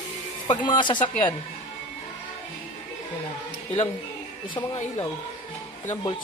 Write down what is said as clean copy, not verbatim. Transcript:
Pag mga sasakyan, ilang, sa mga ilaw, ilang volts?